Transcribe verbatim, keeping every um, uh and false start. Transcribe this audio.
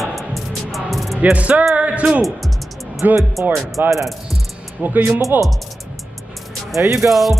Yes, sir. Two. Good form. Balance. Huwag kayo yumuko. There you go.